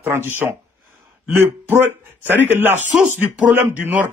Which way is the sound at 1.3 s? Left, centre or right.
Right.